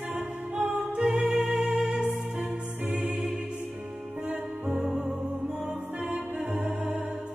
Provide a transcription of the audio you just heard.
Of distant seas, the home of their birth.